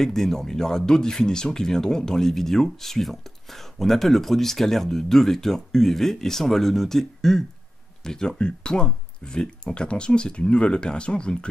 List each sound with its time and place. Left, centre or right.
0.0 s speech: centre